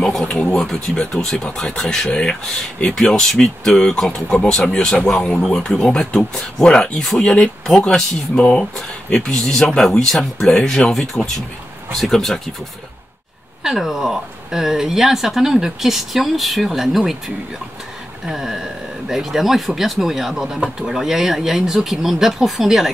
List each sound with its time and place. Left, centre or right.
0.0 s a sound: centre
0.4 s speech: centre
13.6 s speech: centre
18.2 s speech: centre